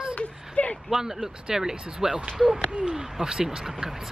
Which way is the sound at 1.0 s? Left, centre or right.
Centre.